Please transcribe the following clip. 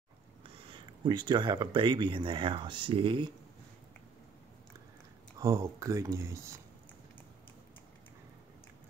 We still have a baby in the house, see? Oh, goodness.